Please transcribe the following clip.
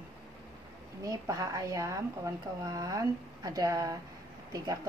Ini paha ayam, kawan-kawan, ada tiga.